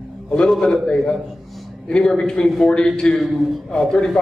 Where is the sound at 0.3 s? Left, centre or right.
Centre.